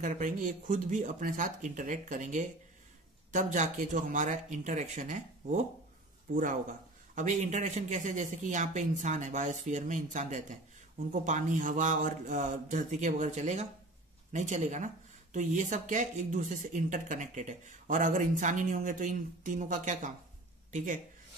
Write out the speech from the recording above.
कर पाएंगे, ये खुद भी अपने साथ इंटरेक्ट करेंगे, तब जाके जो हमारा इंटरेक्शन है वो पूरा होगा। अब ये इंटरेक्शन कैसे, जैसे कि यहाँ पे इंसान है, बायोस्फीयर में इंसान रहते हैं, उनको पानी, हवा और धरती के बगैर चलेगा नहीं? चलेगा ना। तो ये सब क्या है, एक दूसरे से इंटरकनेक्टेड है। और अगर इंसान ही नहीं होंगे तो इन तीनों का क्या काम, ठीक है।